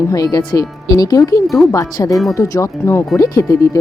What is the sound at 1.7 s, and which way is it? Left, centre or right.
Speech, left.